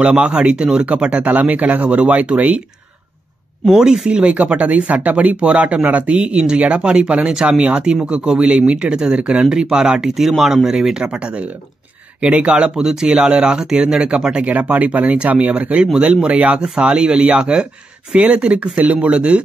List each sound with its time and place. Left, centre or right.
0.0 s speech: right
3.6 s speech: centre
4.2 s speech: right
11.1 s speech: right
14.5 s speech: right